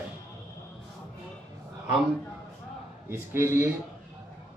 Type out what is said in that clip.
हम इसके लिए।